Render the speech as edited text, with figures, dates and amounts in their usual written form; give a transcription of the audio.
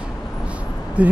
Did